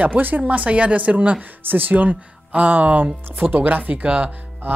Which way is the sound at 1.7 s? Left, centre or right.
Right.